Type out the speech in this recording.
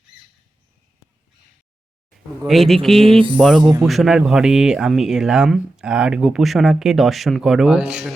এইদিকে বড় গোপুসোনার ঘরে আমি এলাম, আর গোপুসোনাকে দর্শন করো।